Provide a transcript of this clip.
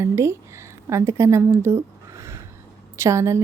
అండి. అంతకన్నా ముందు ఛానల్ని.